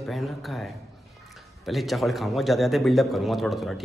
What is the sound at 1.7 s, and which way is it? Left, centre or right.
A man's voice, centre.